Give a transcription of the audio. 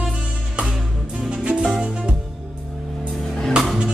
(no speech)